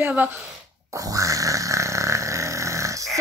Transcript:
Have a.